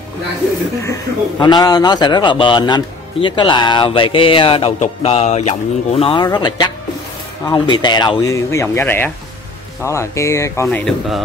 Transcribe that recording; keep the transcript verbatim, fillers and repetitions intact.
Nó nó sẽ rất là bền anh. Thứ nhất là về cái đầu trục giọng của nó rất là chắc, nó không bị tè đầu như cái dòng giá rẻ. Đó là cái con này được.